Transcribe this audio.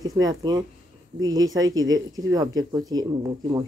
किसमें आती हैं भी ये सारी चीज़ें किसी भी ऑब्जेक्ट को की मोशन।